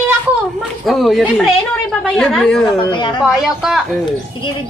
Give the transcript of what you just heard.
Ako. Oh, yadi. Libre, ino rin babayaran? Libre, oh. Babayaran. Kaya ka. Sige.